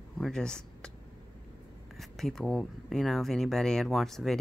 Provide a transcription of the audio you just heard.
We're just, if people, you know, if anybody had watched the video.